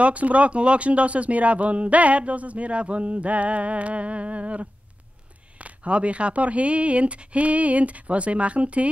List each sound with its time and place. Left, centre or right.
0.0 s speech: right